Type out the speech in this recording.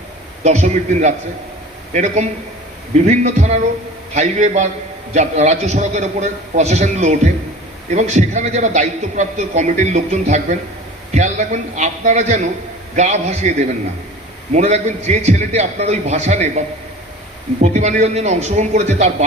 দশমীর দিন রাত্রে। এরকম বিভিন্ন থানারও হাইওয়ে বা রাজ্য সড়কের ওপরে প্রসেশনগুলো ওঠে এবং সেখানে যারা দায়িত্বপ্রাপ্ত কমিটির লোকজন থাকবেন, খেয়াল রাখবেন আপনারা যেন গা ভাসিয়ে দেবেন না। মনে রাখবেন, যে ছেলেটি আপনার ওই ভাসানে বা প্রতিমা নিরঞ্জনে অংশগ্রহণ করেছে তার।